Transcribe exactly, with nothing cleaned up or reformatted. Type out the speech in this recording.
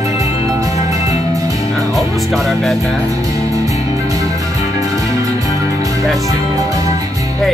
I almost got our bed back. That should do it. Hey.